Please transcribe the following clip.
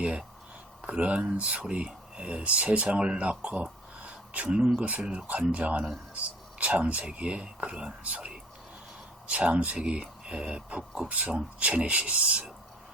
그러한 소리, 세상을 낳고 죽는 것을 관장하는 창세기의 그러한 소리, 창세기 북극성 제네시스.